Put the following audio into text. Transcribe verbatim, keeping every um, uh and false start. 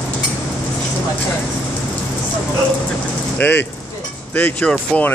It's in my pants. Hey, take your phone.